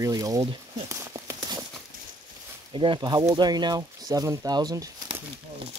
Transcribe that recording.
Really old. Hey, Grandpa, how old are you now? 7,000?